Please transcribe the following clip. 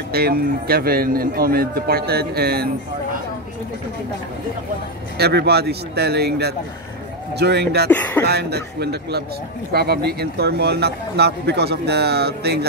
Martin, Kevin, and Omid departed, and everybody's telling that during that time that when the club's probably in turmoil, not because of the things.